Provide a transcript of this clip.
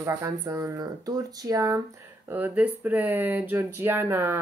Vacanță în Turcia. Despre Georgiana.